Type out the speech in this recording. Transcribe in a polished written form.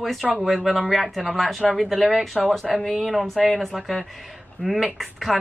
Always struggle with when I'm reacting. I'm like, should I read the lyrics? Should I watch the MV? You know what I'm saying? It's like a mixed kind